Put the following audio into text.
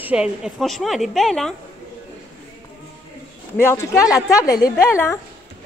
Et franchement, elle est belle, hein. Mais en tout cas, la table, elle est belle, hein.